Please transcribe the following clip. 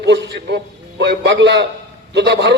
পশ্চিম বাংলা তথা ভারত।